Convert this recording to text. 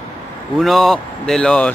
Uno de los